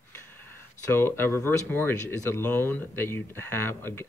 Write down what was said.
So a reverse mortgage is a loan that you have.